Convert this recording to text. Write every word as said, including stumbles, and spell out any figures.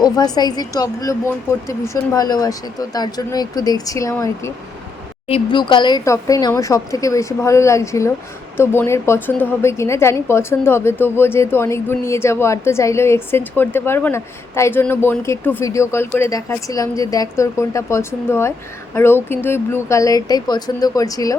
Over সাইজের টপগুলো বোন পরতে ভীষণ ভালোবাসে, তো তার জন্য একটু দেখছিলাম আর কি। এই ব্লু কালারের টপটাই না আমার সব থেকে বেশি ভালো লাগছিল। তো বোনের পছন্দ হবে কি না জানি, পছন্দ হবে, তবুও যেহেতু অনেক দূর নিয়ে যাবো আর তো চাইলেও এক্সচেঞ্জ করতে পারবো না, তাই জন্য বোনকে একটু ভিডিও কল করে দেখাচ্ছিলাম যে দেখ তোর কোনটা পছন্দ হয়। আর ও কিন্তু ওই ব্লু কালারেরটাই পছন্দ করছিল।